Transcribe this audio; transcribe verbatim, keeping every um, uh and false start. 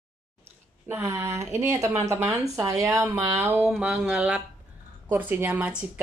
Nah, ini ya teman-teman, saya mau mengelap kursinya majikan.